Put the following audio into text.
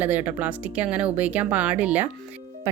കേട്ടോ. പ്ലാസ്റ്റിക് അങ്ങനെ ഉപയോഗിക്കാൻ പാടില്ല.